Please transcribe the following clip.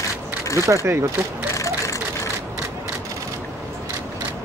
이것도 하세요, 이것도.